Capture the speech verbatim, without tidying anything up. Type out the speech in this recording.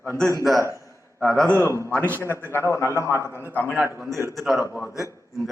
வந்து இந்த அதாவது மனுஷனத்துக்கான ஒரு நல்ல மாற்றத்தை வந்து தமிழ்நாட்டுக்கு வந்து எடுத்துட்டு வர போகுது இந்த.